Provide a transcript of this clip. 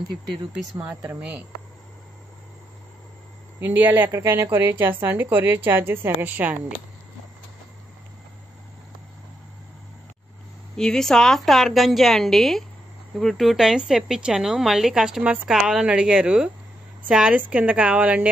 150 rupees మాత్రమే. ఇండియాలో ఎక్కడికైనా కొరియర్ చేస్తామండి. Courier charges extra అండి. ఇవి సాఫ్ట్ ఆర్గంజా అండి. ఇప్పుడు 2 టైమ్స్ తెప్పించాను, మళ్ళీ కస్టమర్స్ కావాలని అడిగారు. శారీస్ కింద కావాలండి.